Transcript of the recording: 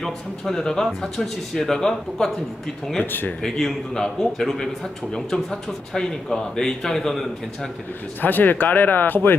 1억 3천에다가 4000cc에다가 똑같은 6기통에 배기음도 나고 제로백은 4초, 0.4초 차이니까 내 입장에서는 괜찮게 느껴지죠. 사실 까레라 터보.